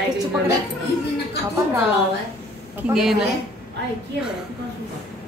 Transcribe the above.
Que engana. Ai, que era?